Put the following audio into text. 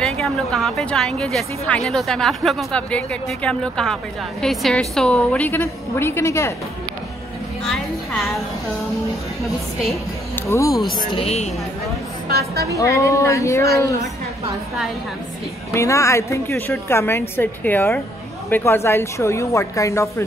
कि हम लोग कहाँ पे जाएंगे। जैसे ही फाइनल होता है, मैं आप लोगों को अपडेट करती हूँ कि हम लोग कहाँ पे जा रहे हैं। Hey sir, so what are you gonna get? I'll have maybe steak. Ooh, steak. Pasta we had in lunch, so I'll not have pasta. I'll have steak. Meena, I think you should come and sit here because I'll show you what kind of.